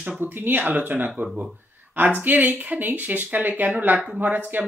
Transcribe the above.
পুঁথি নিয়ে আলোচনা করব। আজকের এইখানেই শেষকালে কেন লাট্টু মহারাজকে।